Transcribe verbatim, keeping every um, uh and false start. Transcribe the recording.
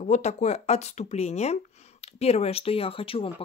Вот такое отступление. Первое, что я хочу вам показать.